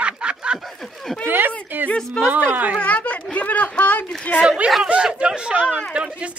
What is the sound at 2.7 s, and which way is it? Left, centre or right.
Speech, left.